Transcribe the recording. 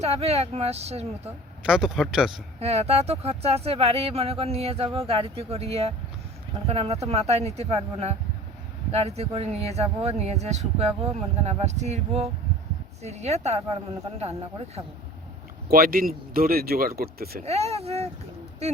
যাবে এক মাসের মতো। তাও তো খরচা আছে। হ্যাঁ, তা তো খরচা আছে। বাড়ি মনে কর নিয়ে যাব গাড়িতে করিয়া, মনে করেন আমরা তো মাথায় নিতে পারবো না, গাড়িতে করে নিয়ে যাব, নিয়ে যেয়ে শুকাবো, মনে করেন আবার চিরবো, চিরিয়ে তারপর মনে করেন রান্না করে খাবো। কয়দিন ধরে জোগাড় করতেছেন? এ যে 3।